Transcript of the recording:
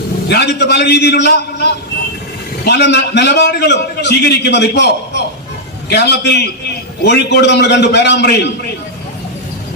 രാജ്യത്ത് പല രീതിയിലുള്ള പല നിലപാടുകളും സ്വീകരിക്കുന്നത്. ഇപ്പോ കേരളത്തിൽ കോഴിക്കോട് നമ്മൾ കണ്ടു, പേരാമ്പ്രയിൽ.